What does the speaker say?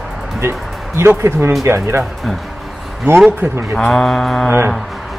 이제 이렇게 도는 게 아니라 요렇게 돌겠죠. 아. 네.